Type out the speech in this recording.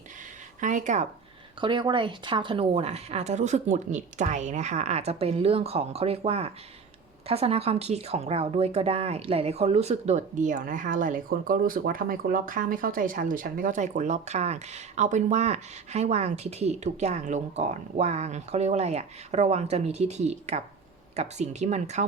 ให้กับเขาเรียกว่าอะไรชาวธนูนะอาจจะรู้สึกหงุดหงิดใจนะคะ อาจจะเป็นเรื่องของเขาเรียกว่า ทัศนความคิดของเราด้วยก็ได้ หลาย ๆ คนรู้สึกโดดเดี่ยวนะคะ หลาย ๆ คนก็รู้สึกว่าทำไมคนรอบข้างไม่เข้าใจฉันหรือฉันไม่เข้าใจคนรอบข้าง เอาเป็นว่าให้วางทิฐิทุกอย่างลงก่อน วางเขาเรียกว่าอะไรอะระวังจะมีทิฐิกับสิ่งที่มันเข้า